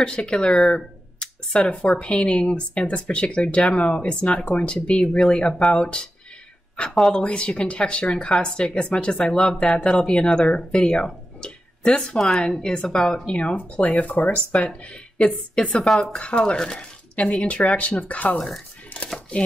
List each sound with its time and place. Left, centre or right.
0.0 s speech: centre
6.9 s speech: centre
7.2 s speech: left
11.1 s a sound: centre
12.2 s a woman's voice: centre
13.3 s speech: left
18.9 s chopping: left